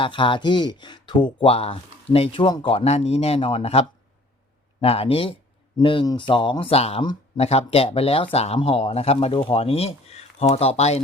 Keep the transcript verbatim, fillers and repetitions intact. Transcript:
ราคาที่ถูกกว่าในช่วงก่อนหน้านี้แน่นอนนะครับ นะอันนี้หนึ่ง สอง สามนะครับ แกะไปแล้วสามห่อนะครับ มาดูห่อนี้ห่อต่อไป